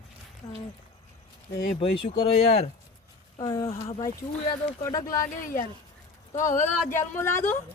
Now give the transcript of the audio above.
એ ભાઈ, શું કરો યાર? હા ભાઈ, શું યાર, તો કડક લાગે યાર. તો હવે આ જેલમાં લા દો.